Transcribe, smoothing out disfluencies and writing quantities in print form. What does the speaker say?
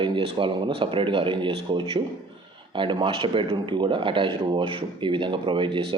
Arrange చేసుకోవాలనుకున్నా సపరేట్గా arrange చేసుకోవచ్చు. And master బెడ్రూమ్కి కూడా అటాచ్డ్ వాష్రూమ్ ఈ విధంగా ప్రొవైడ్ చేశారు.